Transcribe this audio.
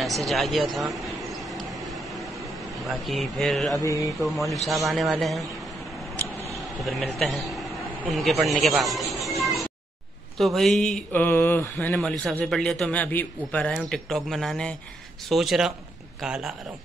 Message आ गया था। बाकी फिर अभी तो मौलवी साहब आने वाले हैं, तो फिर मिलते हैं उनके पढ़ने के बाद। तो भाई मैंने मौलवी साहब से पढ़ लिया, तो मैं अभी ऊपर आया हूँ टिकटॉक बनाने। सोच रहा हूँ काला आ रहा हूँ।